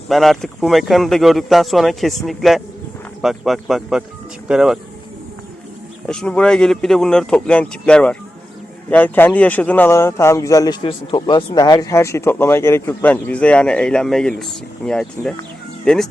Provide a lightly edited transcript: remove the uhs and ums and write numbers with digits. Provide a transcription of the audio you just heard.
Ben artık bu mekanı da gördükten sonra kesinlikle bak bak bak bak tiplere bak. Ya şimdi buraya gelip bir de bunları toplayan tipler var. Yani kendi yaşadığın alanı tamam güzelleştirirsin, toplarsın da her şeyi toplamaya gerek yok bence. Biz de yani eğlenmeye geliyoruz nihayetinde. Deniz.